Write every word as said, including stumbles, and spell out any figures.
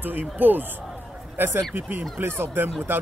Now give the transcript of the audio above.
To impose S L P P in place of them without.